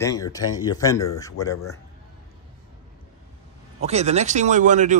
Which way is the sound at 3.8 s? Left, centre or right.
Centre.